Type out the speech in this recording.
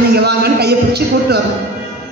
நீங்க வாங்கன்னு கையை பிடிச்சி கூட்டு வரணும்.